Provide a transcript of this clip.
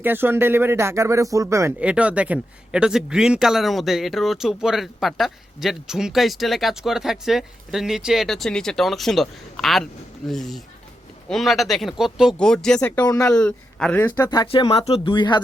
Cash on delivery, ঢাকার বাইরে full payment. এটাও দেখেন, এটা হচ্ছে গ্রিন কালারের মধ্যে, এটার হচ্ছে উপরের পাটটা যে ঝুমকা স্টাইলে কাজ করে থাকছে। এটা নিচে, এটা হচ্ছে নিচেটা অনেক সুন্দর। আর ওড়নাটা দেখেন কত গর্জিয়াস একটা ওড়না। আর রেঞ্জটা থাকছে মাত্র 2000।